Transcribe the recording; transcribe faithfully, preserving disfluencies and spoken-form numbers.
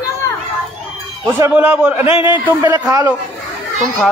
उसे बोला बोल नहीं नहीं तुम पहले खा लो, तुम खा।